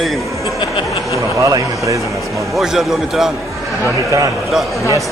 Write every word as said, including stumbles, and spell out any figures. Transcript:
Puno hvala, ime i prezime vas molim. Božidar Domitran. Domitran. Da. Mjesto.